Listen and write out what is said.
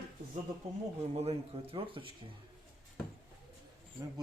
За допомогою маленької отверточки ми будемо.